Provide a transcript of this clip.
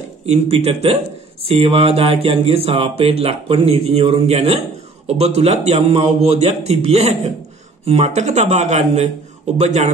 ඉන් පිටත සේවාදායකයන්ගේ සාපයට ලක්වන නීතිඥවරුන් ගැන ඔබ තුලත් යම් අවබෝධයක් තිබිය හැක. මතක තබා ගන්න, ඔබ.